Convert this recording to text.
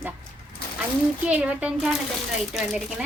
575 ആണ് ഇതിന്റെ റേറ്റ് വന്നിരിക്കുന്നത്.